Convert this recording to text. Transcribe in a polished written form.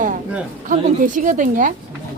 한 분 계시거든요.